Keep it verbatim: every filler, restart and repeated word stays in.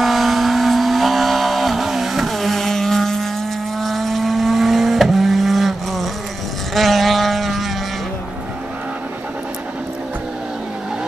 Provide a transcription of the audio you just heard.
(no speech)